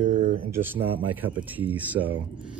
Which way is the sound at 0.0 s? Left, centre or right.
Right.